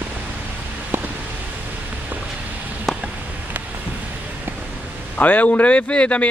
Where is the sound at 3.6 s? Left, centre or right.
Right.